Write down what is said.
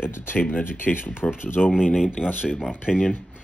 Entertainment, educational purposes only, and anything I say is my opinion.